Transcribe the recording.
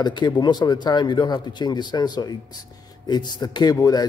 The cable, most of the time you don't have to change the sensor. It's the cable that